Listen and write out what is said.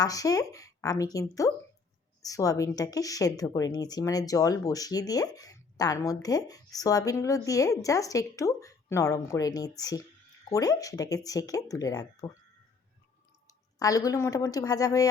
পাশে আমি কিন্তু সোয়াবিনটাকে সেদ্ধ করে নিয়েছি, মানে জল বসিয়ে দিয়ে তার মধ্যে সোয়াবিনগুলো দিয়ে জাস্ট একটু নরম করে নিচ্ছি, করে সেটাকে ছেঁকে তুলে রাখবো। আলুগুলো মোটামুটি ভাজা হয়ে